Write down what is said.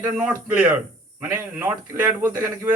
এটা not clear, মানে not clear বলতে এখানে কি?